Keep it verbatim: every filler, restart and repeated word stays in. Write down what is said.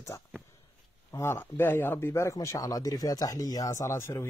Voilà، باهيه، ربي يبارك ما شاء الله. ديري فيها تحلية، salade fruits.